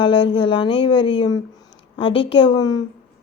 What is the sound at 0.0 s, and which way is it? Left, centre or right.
A woman's voice, left.